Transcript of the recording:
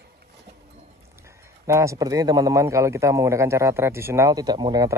Nah, seperti ini teman-teman, kalau kita menggunakan cara tradisional, tidak menggunakan.